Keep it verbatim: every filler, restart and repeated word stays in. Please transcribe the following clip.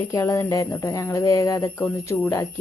കഴിക്കാനുള്ളതുണ്ടായിരുന്നു കേട്ടോ. ഞങ്ങൾ വേഗം അതൊക്കെ ഒന്ന് ചൂടാക്കി.